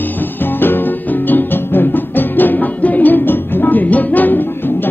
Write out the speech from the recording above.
Day and night, day and night.